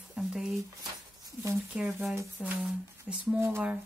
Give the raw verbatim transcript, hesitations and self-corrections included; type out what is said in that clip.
and they don't care about uh, the smaller.